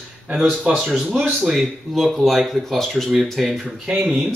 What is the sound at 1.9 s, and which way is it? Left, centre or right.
Speech, centre.